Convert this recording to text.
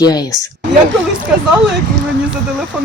АЕС. Я колись сказала, як ви мені зателефонували.